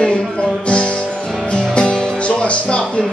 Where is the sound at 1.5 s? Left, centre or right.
Left.